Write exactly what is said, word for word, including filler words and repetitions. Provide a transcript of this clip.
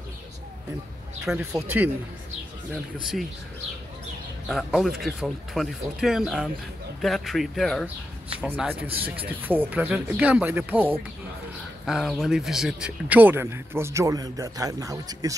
In twenty fourteen. Then you can see uh, olive tree from twenty fourteen, and that tree there is from nineteen sixty-four, planted again by the Pope uh, when he visited Jordan. It was Jordan at that time, now it's Israel.